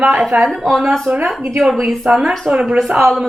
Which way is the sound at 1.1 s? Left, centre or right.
Right.